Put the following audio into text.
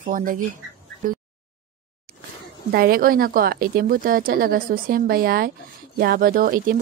ꯐꯣꯟꯗꯒꯤ ꯗꯥꯏꯔꯦꯛ ꯑꯣꯏꯅꯀꯣ ATM ꯕꯨꯠꯇ ꯆꯠꯂꯒꯁꯨ ꯁꯦꯝꯕ ꯌꯥꯏ꯫ ꯌꯥꯕꯗꯣ ATM꯫